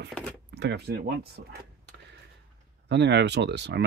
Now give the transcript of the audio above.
I think I've seen it once. I don't think I ever saw this. I